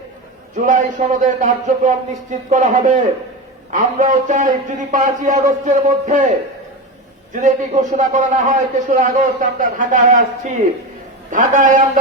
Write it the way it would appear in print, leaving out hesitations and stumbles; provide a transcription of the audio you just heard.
জুলাই সনদের কার্যক্রম নিশ্চিত করা হবে। আমরাও চাই যদি 5ই আগস্টের মধ্যে যদি এটি ঘোষণা করা না হয়, 3রা আগস্ট আমরা ঢাকায় আসছি। ঢাকায় আমরা।